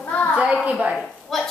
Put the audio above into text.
जय की बारी।